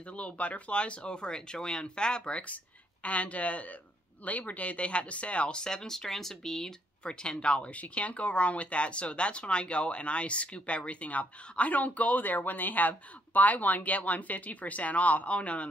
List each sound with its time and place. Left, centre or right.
0.1 s speech: left